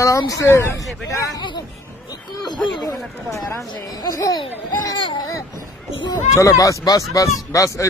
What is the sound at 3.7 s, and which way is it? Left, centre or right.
Speech, left.